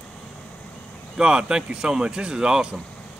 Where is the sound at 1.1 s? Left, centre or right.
Centre.